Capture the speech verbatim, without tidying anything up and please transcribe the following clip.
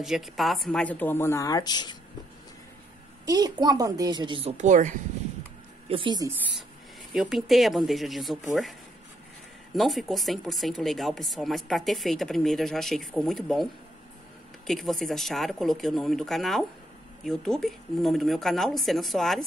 Dia que passa, mais eu tô amando a arte. E com a bandeja de isopor, eu fiz isso. Eu pintei a bandeja de isopor. Não ficou cem por cento legal, pessoal, mas pra ter feito a primeira, eu já achei que ficou muito bom. O que que vocês acharam? Coloquei o nome do canal, YouTube, o nome do meu canal, Luciana Soares.